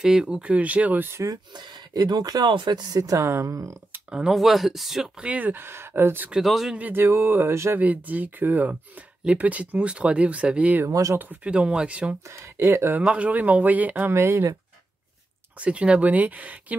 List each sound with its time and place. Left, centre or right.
0.0 s speech: centre
2.0 s speech: right
3.2 s speech: right
4.1 s speech: centre
5.2 s speech: right
6.4 s speech: centre
6.8 s speech: right
7.7 s speech: right
10.9 s speech: right
11.4 s speech: centre
12.3 s speech: right
13.0 s speech: right
14.1 s speech: right
15.6 s speech: centre